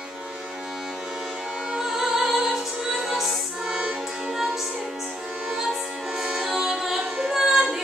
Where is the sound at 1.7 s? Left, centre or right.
Centre.